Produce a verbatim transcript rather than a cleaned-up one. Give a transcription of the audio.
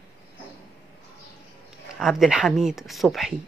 عبد الحميد صبحي.